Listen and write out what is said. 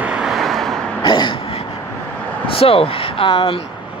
So,